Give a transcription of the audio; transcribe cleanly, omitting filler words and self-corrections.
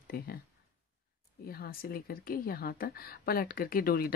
हैं। यहाँ से लेकर के यहाँ तक पलट करके डोरी।